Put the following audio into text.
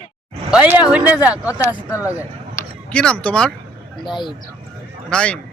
ওইয়া হইনা যা, কথা আছে তোর লগে। কি নাম তোমার? নাই। নাইম।